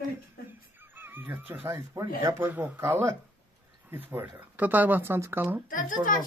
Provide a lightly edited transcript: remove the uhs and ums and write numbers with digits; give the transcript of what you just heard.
یَتھ چھُ آسان یِتھ پٲٹھۍ، یَپٲرۍ گوٚو کَلہٕ، یِتھ پٲٹھۍ۔ توٚتام وَتھ ژٕ کَلہٕ۔ یِتھ پٲٹھۍ گوٚو۔